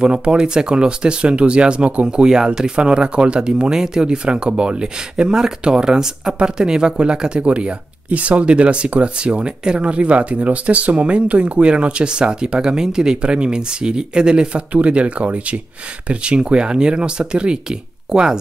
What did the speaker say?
Polizze con lo stesso entusiasmo con cui altri fanno raccolta di monete o di francobolli, e Mark Torrance apparteneva a quella categoria. I soldi dell'assicurazione erano arrivati nello stesso momento in cui erano cessati i pagamenti dei premi mensili e delle fatture di alcolici. Per 5 anni erano stati ricchi, quasi.